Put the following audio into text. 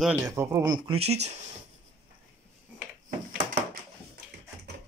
Далее попробуем включить.